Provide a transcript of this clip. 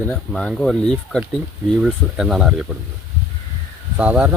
ഇതിന് mango leaf cutting വീവിൾസ് എന്നാണ് അറിയപ്പെടുന്നത്. സാധാരണ.